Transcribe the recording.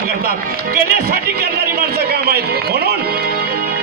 करतात, कलेसाठी करणारी माणसं काम आहेत. म्हणून.